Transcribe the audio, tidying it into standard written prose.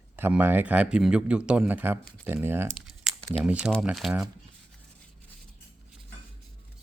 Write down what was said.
ทำมาคล้ายๆพิมพ์ยุคต้นนะครับ แต่เนื้อ ยังไม่ชอบนะครับ